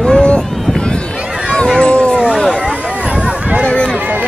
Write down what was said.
Oh. Ahora viene el.